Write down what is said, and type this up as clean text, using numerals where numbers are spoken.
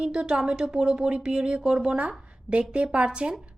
কিন্তু টমেটো পুরোপুরি পিউরি করব না, দেখতেই পারছেন।